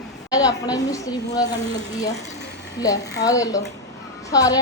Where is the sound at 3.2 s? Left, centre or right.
Centre.